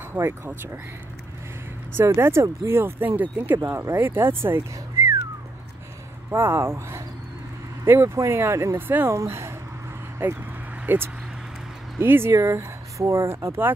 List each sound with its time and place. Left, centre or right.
0.1 s speech: right
2.0 s speech: right
3.5 s speech: right
6.3 s speech: right
9.1 s speech: right
10.2 s speech: right
12.4 s a sound: right
13.1 s speech: right